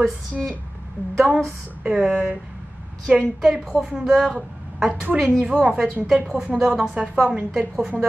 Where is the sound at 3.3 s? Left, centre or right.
Centre.